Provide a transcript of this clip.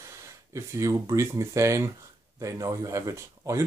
If you breathe methane, they know you have it or you